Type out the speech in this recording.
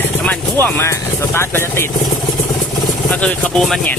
น้ำมันท่วมอะสตาร์ทก็จะติด ก็คือขบูมันแหงน